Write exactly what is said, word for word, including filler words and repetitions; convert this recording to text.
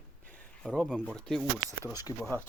Робимо борти Урса. Трошки багато.